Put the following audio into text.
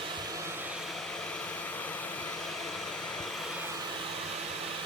(no speech)